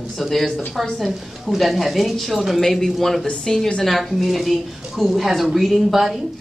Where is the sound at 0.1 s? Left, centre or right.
Centre.